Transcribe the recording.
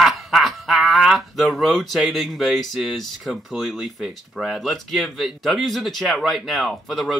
The rotating base is completely fixed, Brad. Let's give it W's in the chat right now for the